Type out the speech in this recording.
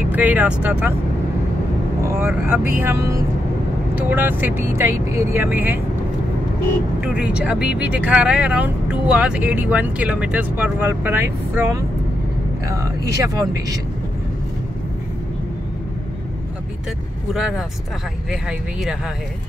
का ही रास्ता था और अभी हम थोड़ा city type area में हैं टू रीच। अभी भी दिखा रहा है around 2 hours 81 kilometres for Valparai from Isha Foundation. अभी तक पूरा रास्ता हाईवे हाईवे ही रहा है।